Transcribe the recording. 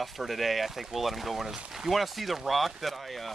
For today, I think we'll let him go in his... You want to see the rock that I